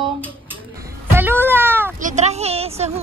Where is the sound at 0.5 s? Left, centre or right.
Centre.